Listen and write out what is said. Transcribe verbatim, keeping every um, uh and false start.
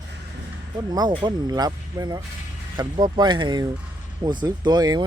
คนเมาคนหลับแม่นเนาะ คันบ่ปล่อยให้ รู้สึกตัวเอง